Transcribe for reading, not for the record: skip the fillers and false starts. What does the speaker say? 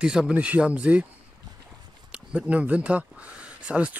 Diesmal bin ich hier am See, mitten im Winter. Ist alles zu.